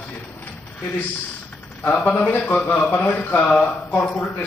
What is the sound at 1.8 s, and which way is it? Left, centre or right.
A man's voice, left.